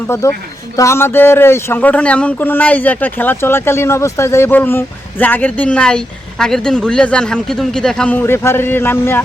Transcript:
সম্পাদক। তো আমাদের এই সংগঠনে এমন কোনো নাই যে একটা খেলা চলাকালীন অবস্থায় যাই বলমু যে আগের দিন নাই, আগের দিন ভুলে যান, হামকি দুমকি দেখামু, রেফারির নামিয়া।